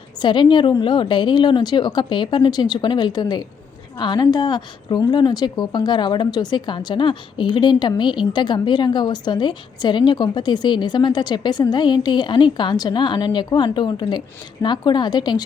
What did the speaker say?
శరణ్య రూమ్లో డైరీలో నుంచి ఒక పేపర్ని చించుకొని వెళ్తుంది. ఆనంద రూమ్లో నుంచి కోపంగా రావడం చూసి కాంచన, ఈవిడేంటమ్మి ఇంత గంభీరంగా వస్తుంది, శరణ్య కొంపతీసి నిజమంతా చెప్పేసిందా ఏంటి అని కాంచన అనన్యకు అంటూ ఉంటుంది. నాకు కూడా అదే టెన్షన్.